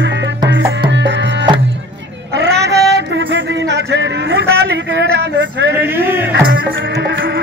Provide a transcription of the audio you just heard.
रंग दुख दी ना छेड़ी, मुंडा लिकड़या नशेड़ी।